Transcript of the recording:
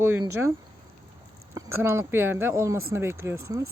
Boyunca karanlık bir yerde olmasını bekliyorsunuz.